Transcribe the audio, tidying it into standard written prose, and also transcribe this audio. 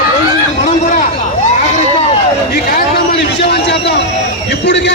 పోలీసులకు మనం కూడా సహకరిద్దాం. ఈ కార్యక్రమాన్ని విజయవంతం చేద్దాం. ఇప్పటికే.